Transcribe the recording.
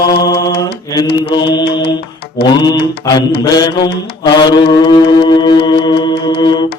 என்றும் உன் அன்பெனும் அருள்.